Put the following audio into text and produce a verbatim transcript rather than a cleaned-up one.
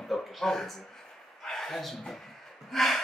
갔다 올게요. 하고 계세요. 화장실 좀.